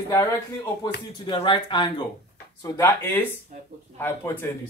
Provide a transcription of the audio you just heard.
Directly opposite to the right angle. So that is hypotenuse.